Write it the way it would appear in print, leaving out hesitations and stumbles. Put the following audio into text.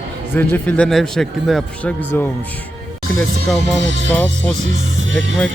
Zencefilden ev şeklinde yapmışlar. Güzel olmuş. Klasik Alman mutfağı, sosis, ekmek.